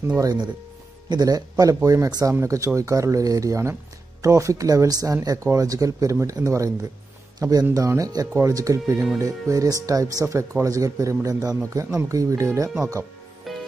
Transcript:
എന്ന് പറയുന്നത്. ഇതിൽ പലപ്പോഴും എക്സാമിനൊക്കെ ചോദിക്കാറുള്ളൊരു ഏരിയയാണ് trophic levels and ecological pyramid എന്ന് പറയുന്നത്. അപ്പോൾ എന്താണ് ecological pyramid, various types of ecological pyramid എന്താണെന്നൊക്കെ നമുക്ക് ഈ വീഡിയോയിൽ നോക്കാം.